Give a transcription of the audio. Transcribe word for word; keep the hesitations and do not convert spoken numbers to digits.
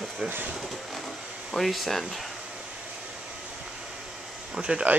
What's this? What did he send? What did I?